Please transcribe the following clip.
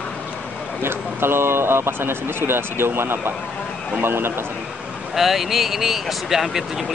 Ya, kalau pasarnya sendiri sudah sejauh mana, Pak, pembangunan pasar ini? Ini sudah hampir 75.